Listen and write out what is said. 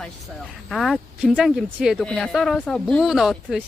맛있어요. 아, 김장김치에도 그냥 네. 썰어서 무.